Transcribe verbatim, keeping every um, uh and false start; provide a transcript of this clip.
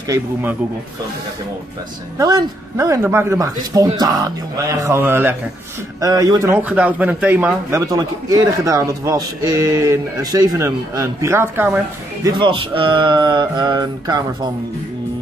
Escape room uh, Google. Filmpje gaat helemaal verpesten. Nou en, nou en, dat maakt, dat maakt het spontaan, jongen. Echt gewoon uh, lekker. Uh, je wordt een hok gedouwd met een thema. We hebben het al een keer eerder gedaan. Dat was in Sevenum een piraatkamer. Dit was uh, een kamer van...